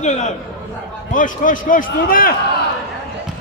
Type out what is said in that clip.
Dön abi. Koş koş koş, durma.